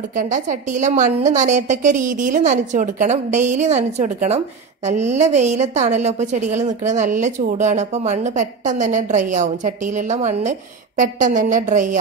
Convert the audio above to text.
കൊടുക്കണ്ട. ചട്ടിയിലെ മണ്ണ് നനയത്തക്ക രീതിയിൽ നനച്ചു കൊടുക്കണം. ഡെയിലി നനച്ചു കൊടുക്കണം. നല്ല വെയിലത്താണല്ലോ ഇപ്പോൾ ചെടികൾ നിൽക്കുന്നത്, നല്ല ചൂടാണ്. അപ്പോൾ മണ്ണ് പെട്ടെന്ന് തന്നെ ഡ്രൈ ആവും. ചട്ടിയിലുള്ള മണ്ണ് പെട്ടെന്ന് തന്നെ ഡ്രൈ.